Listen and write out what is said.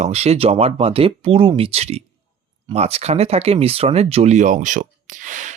অংশে জমাট বাঁধে পুরু মিছরি, মাঝখানে থাকে মিশ্রণের জলীয় অংশ।